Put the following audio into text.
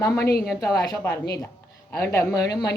മണി ഇങ്ങനത്തെ ഭാഷ പറഞ്ഞില്ല. അതുകൊണ്ട് എം മണി.